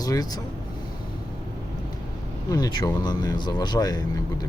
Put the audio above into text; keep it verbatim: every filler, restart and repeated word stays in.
Ну нічого, вона не заважає і не буде.